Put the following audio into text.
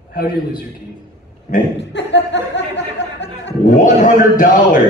How'd you lose your teeth? Me? $100.